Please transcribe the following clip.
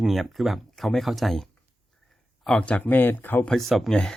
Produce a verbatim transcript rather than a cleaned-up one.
เงียบคือแบบเขาไม่เข้าใจ ออกจากเมษเข้าพฤษภไง